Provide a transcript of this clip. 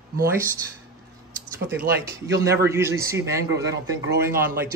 Moist. It's what they like. You'll never usually see mangroves, I don't think, growing on like